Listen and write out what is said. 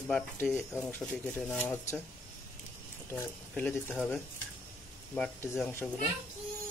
বাড়তি অংশটি কেটে নেওয়া হচ্ছে, এটা ফেলে দিতে হবে বাড়তি যে অংশগুলো।